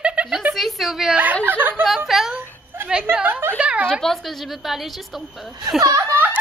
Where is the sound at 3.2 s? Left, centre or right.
Right.